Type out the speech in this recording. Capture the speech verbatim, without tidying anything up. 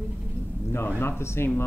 No, not the same level.